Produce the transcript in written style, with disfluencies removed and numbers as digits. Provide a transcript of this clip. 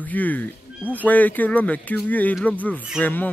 Curieux. Vous voyez que l'homme est curieux et l'homme veut vraiment.